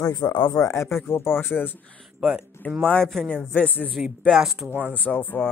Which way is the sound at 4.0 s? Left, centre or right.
Centre.